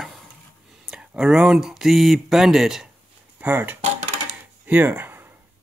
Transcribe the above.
Around the bended part here.